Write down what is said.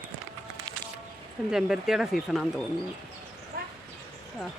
ഇപ്പം ചെമ്പരത്തിയുടെ സീസണാന്ന് തോന്നുന്നു.